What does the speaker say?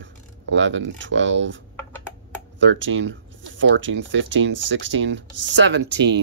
11, 12, 13, 14, 15, 16, 17.